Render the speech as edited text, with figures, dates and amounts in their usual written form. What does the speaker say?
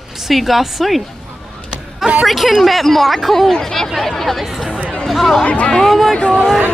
See you guys soon. I freaking met Michael. Oh my god.